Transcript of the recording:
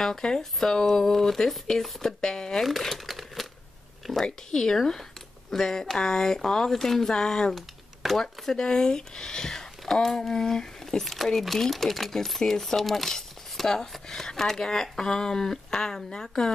Okay, so this is the bag right here that all the things I have bought today. It's pretty deep, if you can see. It's so much stuff I got. I'm not gonna.